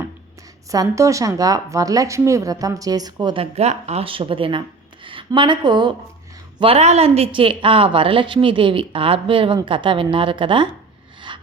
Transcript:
సంతోషంగా వరలక్ష్మి వ్రతం చేసుకోదగ్గ ఆ శుభదినం. మనకు వరాలందించే ఆ వరలక్ష్మీదేవి ఆవిర్భావం కథ విన్నారు కదా.